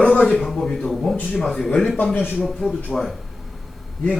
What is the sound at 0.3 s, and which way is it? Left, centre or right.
A man's voice, centre.